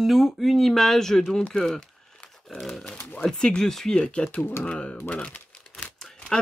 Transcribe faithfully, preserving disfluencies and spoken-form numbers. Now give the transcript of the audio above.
Nous, une image, donc, euh, euh, elle sait que je suis catho, hein, voilà.